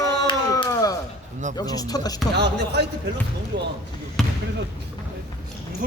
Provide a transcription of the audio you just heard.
존나 역시 슈터다 슈터. 야, 근데 화이트 밸런스 너무 좋아. 그래서.